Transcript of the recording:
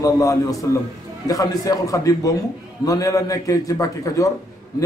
Sallallahu alayhi wa sallam. Nga xam ne Seexul Xadim boobu noonu la nekkee ci Mbàkke Kajoor.